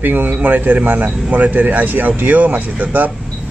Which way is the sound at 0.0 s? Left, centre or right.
Right.